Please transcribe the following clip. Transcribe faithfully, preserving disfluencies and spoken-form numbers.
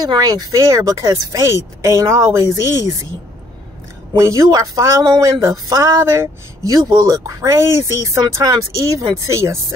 Favor ain't fair because faith ain't always easy. When you are following the Father, you will look crazy sometimes, even to yourself.